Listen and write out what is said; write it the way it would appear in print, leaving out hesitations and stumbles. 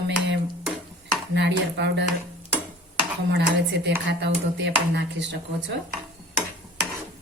તમે નાળિયેર પાવડર ખમણ આવે છે તે ખાતા હો તો તે પણ નાખી શકો છો.